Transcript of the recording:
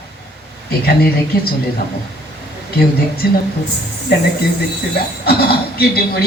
এখানে রেখে চলে যাব। কেউ দেখছে না তো? না, কেউ দেখছে না। কেটে পড়ি।